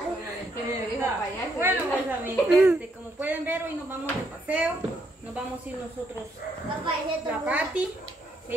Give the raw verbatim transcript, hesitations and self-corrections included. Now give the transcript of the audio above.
Bueno, pues amigos, este, como pueden ver, hoy nos vamos de paseo. Nos vamos a ir nosotros, la Pati.